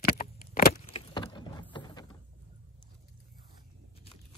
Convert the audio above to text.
(no speech)